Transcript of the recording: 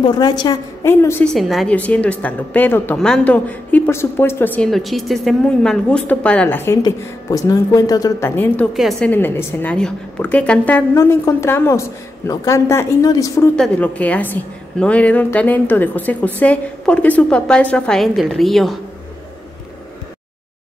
Emborracha en los escenarios siendo estandopero, tomando y por supuesto haciendo chistes de muy mal gusto para la gente, pues no encuentra otro talento que hacer en el escenario, porque cantar no lo encontramos, no canta y no disfruta de lo que hace, no heredó el talento de José José porque su papá es Rafael del Río.